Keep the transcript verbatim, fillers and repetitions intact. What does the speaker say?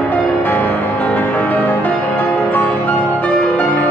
(no speech)